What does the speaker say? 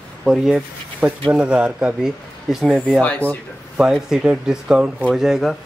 और ये 55,000 का भी, इसमें भी आपको 5 सीटर डिस्काउंट हो जाएगा।